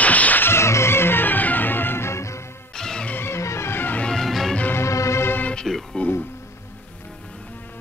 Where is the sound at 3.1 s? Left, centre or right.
Left.